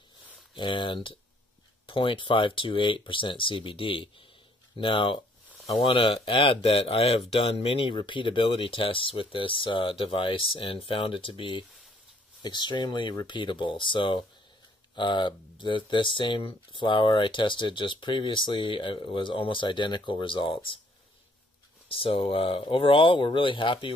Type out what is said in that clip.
and 0.528% CBD. Now, I want to add that I have done many repeatability tests with this device and found it to be extremely repeatable. So this same flower I tested just previously was almost identical results. So overall, we're really happy.